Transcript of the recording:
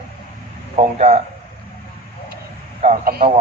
คงจะ กล่าวคำถวาย